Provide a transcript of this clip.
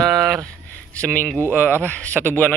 Seminggu 1 bulan.